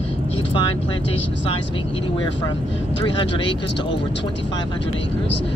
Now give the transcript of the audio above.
You'd find plantation size being anywhere from 300 acres to over 2,500 acres.